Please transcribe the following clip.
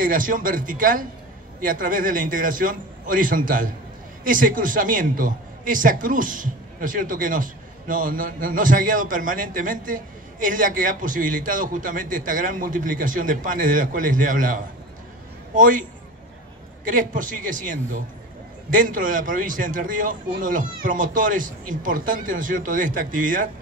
Integración vertical y a través de la integración horizontal. Ese cruzamiento, esa cruz, ¿no es cierto?, que nos ha guiado permanentemente, es la que ha posibilitado justamente esta gran multiplicación de panes de las cuales le hablaba. Hoy, Crespo sigue siendo, dentro de la provincia de Entre Ríos, uno de los promotores importantes, ¿no es cierto?, de esta actividad.